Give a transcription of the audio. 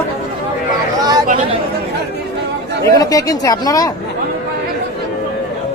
এগুলো কে কিনছে, আপনারা?